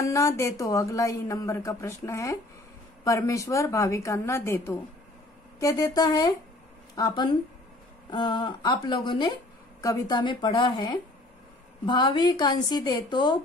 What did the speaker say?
देतो। अगला ही नंबर का प्रश्न है, परमेश्वर भाविकांना देतो। क्या देता है? आप लोगों ने कविता में पढ़ा है। भाविकांसी देतो।